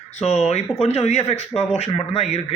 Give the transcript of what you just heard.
So இப்போ கொஞ்சம் VFX portion மட்டும்தான் இருக்குது.